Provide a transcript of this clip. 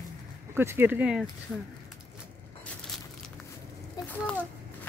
कुछ गिर गए हैं। अच्छा। देखो।